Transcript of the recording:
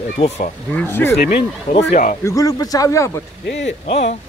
توفى، المسلمين رفع. يقول لك بصح يهبط. إيه.